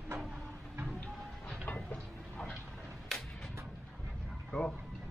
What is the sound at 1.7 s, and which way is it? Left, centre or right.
Vehicle, left.